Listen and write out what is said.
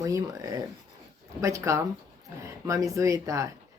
Моїм батькам, мамі Зої та